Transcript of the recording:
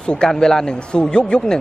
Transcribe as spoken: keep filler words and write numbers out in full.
สู่กาลเวลาหนึ่ง สู่ยุคยุคหนึ่ง